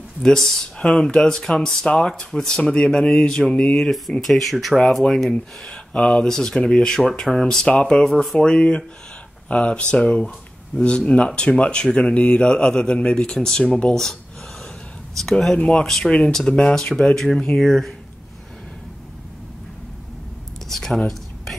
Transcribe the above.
This home does come stocked with some of the amenities you'll need in case you're traveling and this is going to be a short-term stopover for you. So there's not too much you're going to need other than maybe consumables. Let's go ahead and walk straight into the master bedroom here. Just kind of